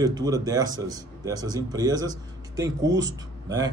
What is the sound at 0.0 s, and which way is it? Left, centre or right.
Speech, centre.